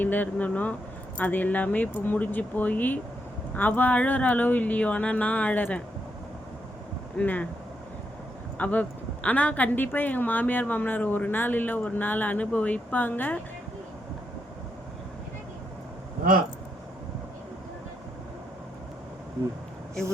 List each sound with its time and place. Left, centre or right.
0.0 s speech: left
7.2 s speech: left
8.5 s speech: left